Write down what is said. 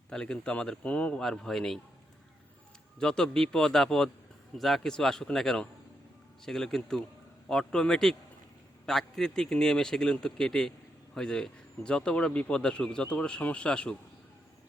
তাহলে কিন্তু আমাদের কোনো আর ভয় নেই। যত বিপদ আপদ যা কিছু আসুক না কেন, সেগুলো কিন্তু অটোমেটিক প্রাকৃতিক নিয়মে সেগুলো কিন্তু কেটে হয়ে যাবে। যত বড় বিপদ আসুক, যত বড় সমস্যা আসুক।